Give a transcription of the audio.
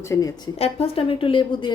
মুছে নিয়েছি। At first আমি একটু লেবু দিয়ে